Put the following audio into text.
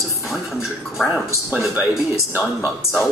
To 500 grams. When the baby is 9 months old,